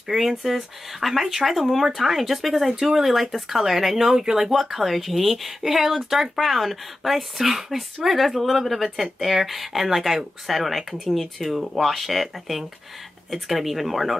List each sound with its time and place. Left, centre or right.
0.1 s speech: centre
4.1 s speech: centre
4.5 s speech: centre